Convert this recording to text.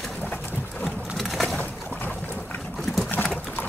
(no speech)